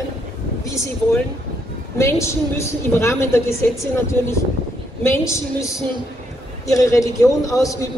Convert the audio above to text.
Wie sie wollen. Menschen müssen im Rahmen der Gesetze natürlich, Menschen müssen ihre Religion ausüben.